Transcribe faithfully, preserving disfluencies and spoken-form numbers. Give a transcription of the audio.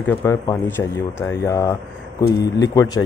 के ऊपर पानी चाहिए होता है या कोई लिक्विड चाहिए।